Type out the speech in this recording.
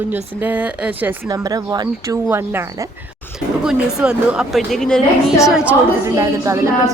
കുഞ്ഞൂസിന്റെ chest number 121 ആണ്. അപ്പോൾ കുഞ്ഞൂസ് വന്നു. അപ്പോഴത്തേക്ക് ഞാൻ മീശ വെച്ച് കൊടുത്തിട്ടുണ്ടായിരുന്നു കേട്ടോ. അതിൽ.